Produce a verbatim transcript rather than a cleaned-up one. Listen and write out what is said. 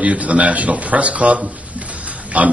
You to the National Press Club. On